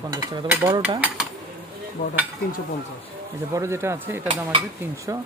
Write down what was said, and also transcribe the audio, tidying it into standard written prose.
50 টাকা। তবে বড়টা? বড়টা 350। এই যে বড় যেটা আছে এটার দাম আসবে 300।